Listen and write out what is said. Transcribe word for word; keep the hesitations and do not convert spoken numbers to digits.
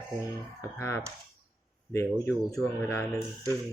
คงสภาพเหลวอยู่ช่วงเวลาหนึ่ง ซึ่ง